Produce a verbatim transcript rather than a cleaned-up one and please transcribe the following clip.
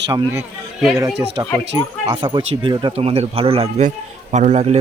সামনে তুলে ধরার চেষ্টা করছি। আশা করছি ভিডিওটা তোমাদের ভালো লাগবে। ভালো লাগলে।